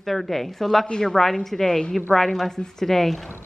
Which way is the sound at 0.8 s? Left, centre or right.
Centre.